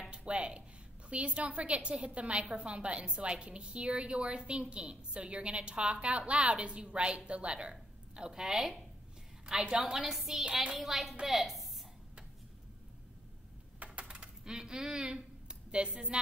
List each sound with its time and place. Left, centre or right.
0.1 s a sound: right
1.1 s a woman's voice: right
7.7 s a woman's voice: centre
13.7 s coin: right